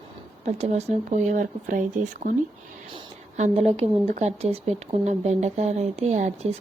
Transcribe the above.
పచ్చివాసన పోయే వరకు ఫ్రై చేసుకొని అందులోకి ముందు కట్ చేసి పెట్టుకున్న బెండకాయలు అయితే యాడ్.